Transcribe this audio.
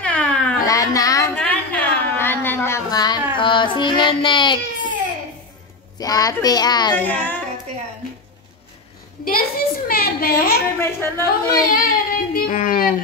Wala na? Wala na naman. O, sino next? Si Ate Ann. This is Mebe. May salamin. Mamaya, ready.